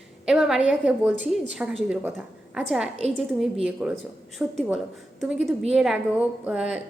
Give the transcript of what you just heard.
এবার মারিয়াকে বলছি শাখা সিঁদুরের কথা। আচ্ছা, এই যে তুমি বিয়ে করেছো, সত্যি বলো, তুমি কিন্তু বিয়ের আগেও